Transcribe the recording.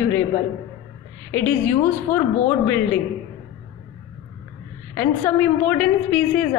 Durable. It is used for boat building. And some important species